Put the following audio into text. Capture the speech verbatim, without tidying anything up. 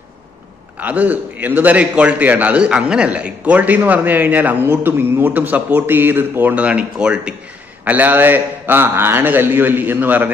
അത് എന്ത് തരം ഇക്വാളിറ്റിയാണ് അത്? അങ്ങനെയല്ല. ഇക്വാളിറ്റി എന്ന് പറഞ്ഞു കഴിഞ്ഞാൽ അങ്ങോട്ടും ഇങ്ങോട്ടും സപ്പോർട്ട് ചെയ്ത് പോകേണ്ടതാണ് ഇക്വാളിറ്റി. അല്ലാതെ ആ ആണ് കല്ലി വല്ലി എന്ന് പറഞ്ഞ.